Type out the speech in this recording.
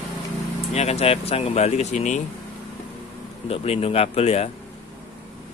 Ini akan saya pasang kembali ke sini untuk pelindung kabel ya.